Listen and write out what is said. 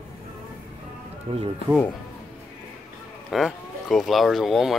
Those are cool. Huh? Cool flowers at Walmart.